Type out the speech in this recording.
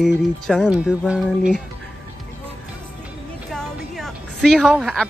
Chand Wali. See how happy.